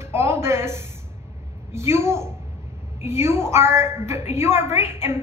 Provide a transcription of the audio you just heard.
All this, you are very